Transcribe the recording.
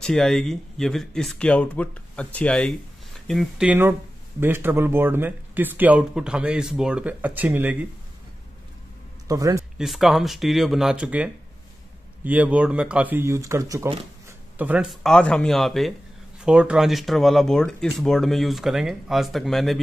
अच्छी आएगी या फिर इसकी आउटपुट अच्छी आएगी। इन तीनों base treble board में किसकी आउटपुट हमें इस बोर्ड पे अच्छी मिलेगी। तो फ्रेंड्स इसका हम स्टीरियो बना चुके हैं, ये बोर्ड मैं काफ़ी यूज कर चुका हूँ। तो फ्रेंड्स आज हम यहाँ पे 4 ट्रांजिस्टर वाला बोर्ड इस बोर्ड में यूज करेंगे। आज तक मैंने भी।